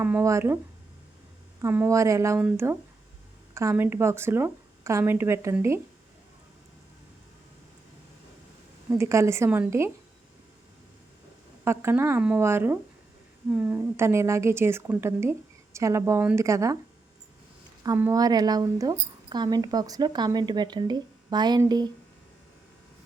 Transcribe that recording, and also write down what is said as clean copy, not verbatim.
అమ్మవారు ఎలా ఉందో కామెంట్ బాక్స్లో కామెంట్ పెట్టండి. ఇది కలశం అండి. పక్కన అమ్మవారు తను ఇలాగే చేసుకుంటుంది. చాలా బాగుంది కదా. అమ్మవారు ఎలా ఉందో కామెంట్ బాక్స్లో కామెంట్ పెట్టండి. బాయ్ అండి.